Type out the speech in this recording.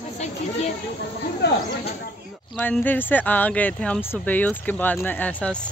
मंदिर से आ गए थे हम सुबह ही, उसके बाद में ऐसा।